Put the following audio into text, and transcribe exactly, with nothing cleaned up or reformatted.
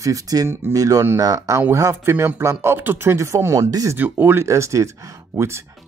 fifteen million naira, and we have payment plan up to twenty-four months. This is the only estate with